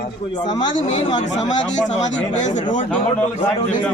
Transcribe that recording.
సమాధి మెయిన్ మాకు సమాధి ప్లేస్, రోడ్డు.